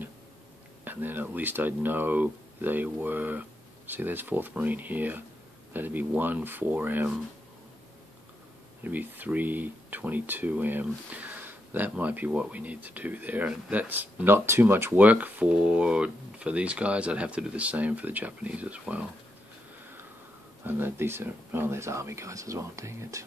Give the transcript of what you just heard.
And then at least I'd know they were, see, there's 4th Marine here. That'd be 1 4M. That'd be 3 22M. That might be what we need to do there. And that's not too much work for these guys. I'd have to do the same for the Japanese as well. And then these are, oh, there's army guys as well. Dang it.